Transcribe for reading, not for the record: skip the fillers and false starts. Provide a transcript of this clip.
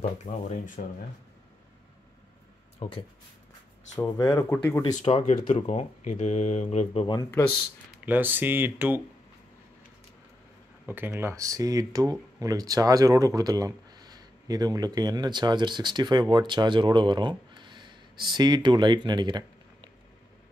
பார்க்கலாம், ஒரே நிமிஷம் இருங்க. ஓகே, ஸோ வேறு குட்டி குட்டி ஸ்டாக் எடுத்திருக்கோம். இது உங்களுக்கு இப்போ ஒன் ப்ளஸில் CE2, ஓகேங்களா? CE2 உங்களுக்கு சார்ஜரோடு கொடுத்துடலாம். இது உங்களுக்கு என்ன சார்ஜர், 65 what சார்ஜரோடு வரும். CE2 light நினைக்கிறேன்.